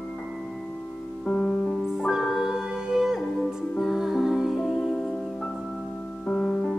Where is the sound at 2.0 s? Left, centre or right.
Centre.